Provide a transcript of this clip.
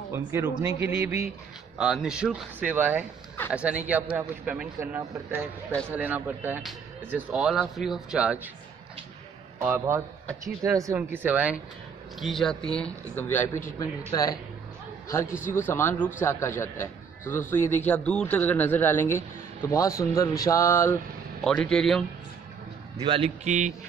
उनके रुकने के लिए भी निःशुल्क सेवा है। ऐसा नहीं कि आपको यहाँ कुछ पेमेंट करना पड़ता है, कुछ पैसा लेना पड़ता है। Just all are free of charge. और बहुत अच्छी तरह से उनकी सेवाएं की जाती हैं, एकदम VIP treatment होता है, हर किसी को समान रूप से आका जाता है। तो दोस्तों ये देखिए, आप दूर तक अगर नज़र डालेंगे तो बहुत सुंदर विशाल ऑडिटोरियम दिवाली की।